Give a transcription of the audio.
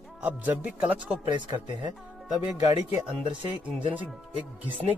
अब जब भी क्लच को प्रेस करते हैं तब एक गाड़ी के अंदर से इंजन से एक घिसने।